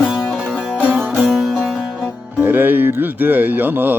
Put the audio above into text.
Her Eylül'de yanar.